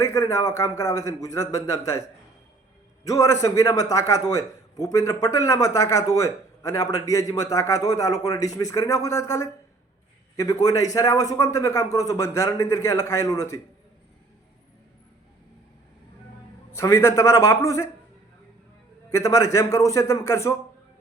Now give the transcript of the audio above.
કરીને આવા કામ કરાવે છે અને ગુજરાત બદનામ થાય છે. જો હરેશ સંઘવીનામાં તાકાત હોય, ભૂપેન્દ્ર પટેલનામાં તાકાત હોય અને આપણા ડીઆઈજીમાં તાકાત હોય તો આ લોકોને ડિસમિસ કરી નાખો તાત્કાલિક, કે ભાઈ, કોઈના ઈશારે આવા શું કામ તમે કામ કરો છો? બંધારણની અંદર ક્યાં લખાયેલું નથી. સંવિધાન તમારા બાપનું છે કે તમારે જેમ કરવું છે તેમ કરશો?